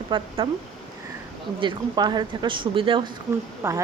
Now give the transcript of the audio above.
পারতাম। যেরকম পাহাড়ে থাকার সুবিধা, সেরকম পাহাড়।